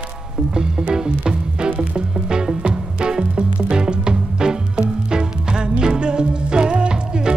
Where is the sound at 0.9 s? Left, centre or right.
Right.